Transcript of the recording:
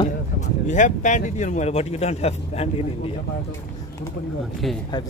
You have banned in your mobile, but you don't have banned in India. Okay.